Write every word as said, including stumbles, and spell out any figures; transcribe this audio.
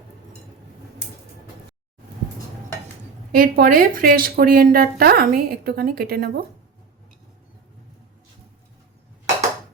এরপরে ফ্রেশ কোরিয়েন্ডারটা আমি একটুখানি কেটে নেব।